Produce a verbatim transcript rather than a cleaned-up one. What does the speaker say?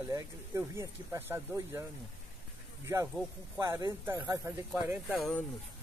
Alegre. Eu vim aqui passar dois anos. Já vou com quarenta, vai fazer quarenta anos.